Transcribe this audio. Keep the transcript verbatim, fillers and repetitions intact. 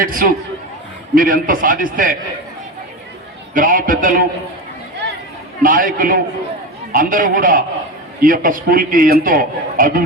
మీరు ఎంత సాధిస్తే గ్రామ పెద్దలు, నాయకులు అందరూ కూడా ఈ యొక్క స్కూల్కి ఎంతో అభివృద్ధి.